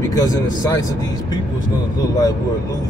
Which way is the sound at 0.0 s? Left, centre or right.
Centre.